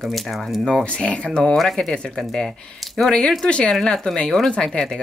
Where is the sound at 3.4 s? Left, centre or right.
Left.